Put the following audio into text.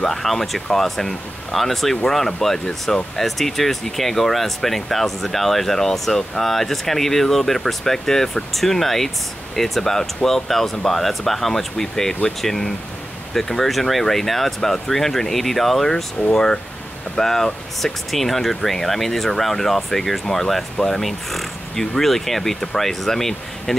About how much it costs, and honestly, we're on a budget, so as teachers, you can't go around spending thousands of dollars at all. So just kind of give you a little bit of perspective, for 2 nights, it's about 12,000 baht. That's about how much we paid, which in the conversion rate right now, it's about $380 or about 1,600 ringgit. I mean, these are rounded off figures more or less, but I mean, you really can't beat the prices. I mean, in